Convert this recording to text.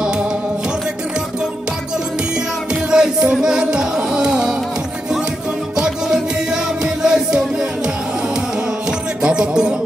হরেক রকম পাগল নিয়া মিলাইছো মেলা, হরেক রকম পাগল নিয়া মিলাইছো মেলা। বাবা।